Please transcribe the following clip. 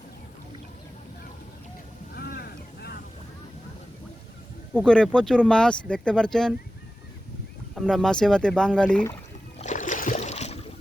পুকুরে প্রচুর মাছ দেখতে পাচ্ছেন। আমরা মাছে ভাতে বাঙালি।